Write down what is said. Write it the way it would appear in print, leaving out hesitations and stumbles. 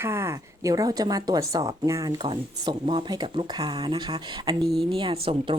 ค่ะ เดี๋ยวเราจะมาตรวจสอบงานก่อนส่งมอบให้กับลูกค้านะคะ อันนี้เนี่ยส่งตรง